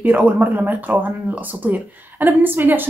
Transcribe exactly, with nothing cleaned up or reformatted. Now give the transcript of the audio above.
كبير أول مرة لما يقرأوا عن الأساطير. أنا بالنسبة لي عشان.